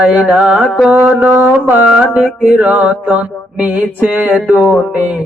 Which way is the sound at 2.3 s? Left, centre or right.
Right.